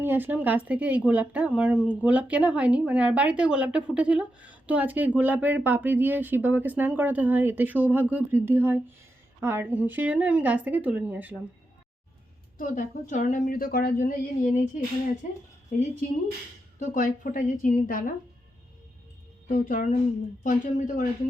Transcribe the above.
নিয়ে আসলাম গাছ থেকে এই গোলাপটা। আমার গোলাপ কেনা হয়নি, মানে আর বাড়িতে গোলাপটা ফুটেছিল, তো আজকে গোলাপের পাপড়ি দিয়ে শিব বাবাকে স্নান করাতে হয়, এতে সৌভাগ্য বৃদ্ধি হয়, আর সেই জন্য আমি গাছ থেকে তুলে নিয়ে আসলাম। তো দেখো চরণামৃত করার জন্য এই যে নিয়ে নিয়েছি, এখানে আছে এই যে চিনি, তো কয়েক ফোঁটা যে চিনির দানা। তো পঞ্চামৃত করার জন্য।